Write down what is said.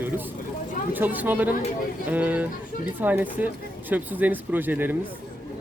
Bu çalışmaların bir tanesi Çöpsüz Deniz projelerimiz.